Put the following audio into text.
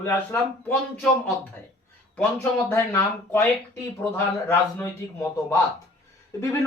চলে আসলাম পঞ্চম অধ্যায়। পঞ্চম অধ্যায়ের নাম কয়েকটি প্রধান রাজনৈতিক মতবাদ। বিভিন্ন।